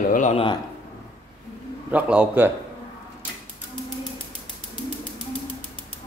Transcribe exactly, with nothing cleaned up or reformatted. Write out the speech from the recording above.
Lửa lên này, rất là ok.